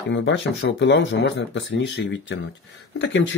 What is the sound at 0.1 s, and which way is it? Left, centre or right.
Speech, left.